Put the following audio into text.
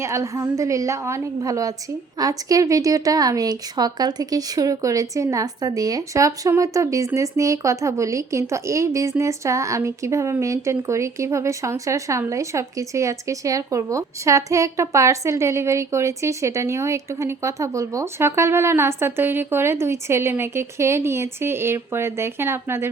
আলহামদুলিল্লাহ অনেক ভালো আছি। আজকের ভিডিওটা আমি সকাল থেকে শুরু করেছি নাস্তা দিয়ে। সব সময় তো বিজনেস নিয়েই কথা বলি, কিন্তু এই বিজনেসটা আমি কিভাবে মেনটেন করি, কিভাবে সংসার সামলাই সবকিছুই আজকে শেয়ার করব। সাথে একটা পার্সেল ডেলিভারি করেছি, সেটা নিয়েও একটুখানি কথা বলবো। সকালবেলা নাস্তা তৈরি করে দুই ছেলে মেয়েকে খেয়ে নিয়েছি। এরপরে দেখেন আপনাদের